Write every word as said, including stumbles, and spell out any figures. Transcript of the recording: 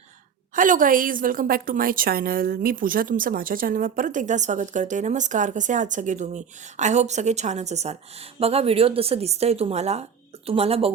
Hello guys, welcome back to my channel. मी पूजा तुमचं माझ्या चॅनलवर परत एकदा स्वागत करते. नमस्कार, कसे आहात सगळे तुम्ही? I hope सगळे छानच असाल. बघा, व्हिडिओत जसं दिसतंय तुम्हाला तुम्हाला बघून.